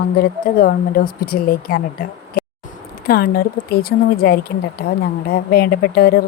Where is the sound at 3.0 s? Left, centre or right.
Left.